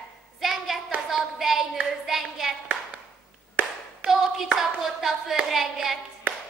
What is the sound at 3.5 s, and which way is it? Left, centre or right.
Clapping, right.